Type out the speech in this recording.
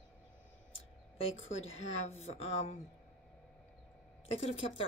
They could have kept their